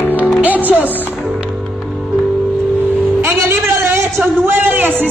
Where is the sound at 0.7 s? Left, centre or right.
Right.